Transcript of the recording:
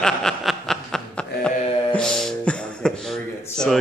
Okay, very good. So.